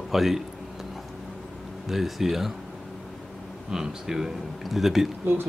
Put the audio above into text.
There you see, Still little bit. Looks